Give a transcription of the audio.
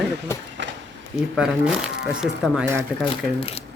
ഈ പറഞ്ഞ പ്രശസ്തമായ ആട്ടുകാൽ കിഴങ്ങ്.